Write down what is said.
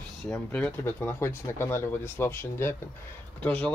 Всем привет, ребят, вы находитесь на канале Владислав Шиндяпин. Кто желает